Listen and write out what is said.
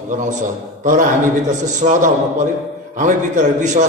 गराउँछ। तर हामीभित्र चाहिँ श्रद्धा हुनु पर्यो, हामीभित्र विश्वास।